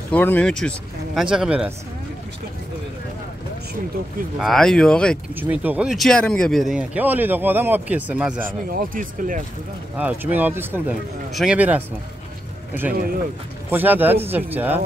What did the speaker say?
4300. Qancha qilib berasiz? 79 da beraman. 3900 bo'lsa. Ha, yo'q, 3900, 3,5 ga bering aka. Oladigan odam olib kelsin maza qilib. 3600 qilyapti-da. Ha, 3600 qildimi? O'shanga berasizmi? O'shanga. Yo'q. Qo'shadi jijibcha.